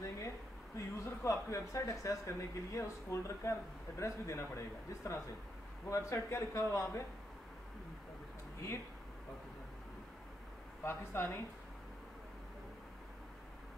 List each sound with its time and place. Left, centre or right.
0.7 s speech: left
10.8 s speech: left